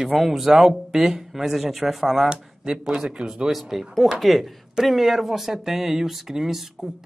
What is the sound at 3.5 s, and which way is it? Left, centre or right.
Speech, centre.